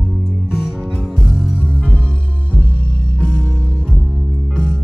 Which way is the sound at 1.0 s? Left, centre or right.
Centre.